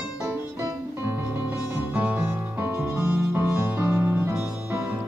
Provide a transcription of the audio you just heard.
(no speech)